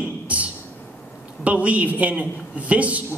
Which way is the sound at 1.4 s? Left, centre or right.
Right.